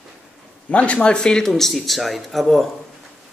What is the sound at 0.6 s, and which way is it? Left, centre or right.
A man's voice, left.